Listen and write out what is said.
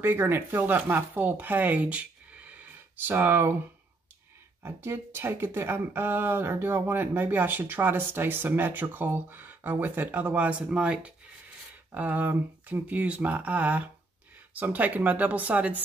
Bigger and it filled up my full page. So I did take it there, or do I want it? Maybe I should try to stay symmetrical with it. Otherwise it might confuse my eye. So I'm taking my double-sided